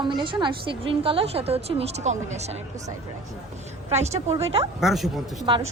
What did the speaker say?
Combination আর sea green colour সাথে হচ্ছে মিষ্টি কম্বিনেশন, একটু সাইডে রাখি। প্রাইসটা পড়বে এটা 1250।